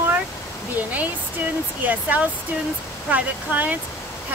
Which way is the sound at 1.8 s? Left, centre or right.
Right.